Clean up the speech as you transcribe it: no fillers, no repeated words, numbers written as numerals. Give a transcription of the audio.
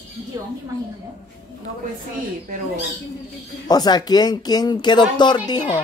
Yo me imagino yo. No, pues sí, pero... O sea, ¿qué doctor dijo?